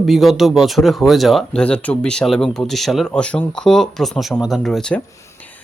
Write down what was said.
বিগত বছরে হয়ে যাওয়া 2024 সাল এবং 25 সালের অসংখ্য প্রশ্ন সমাধান রয়েছে।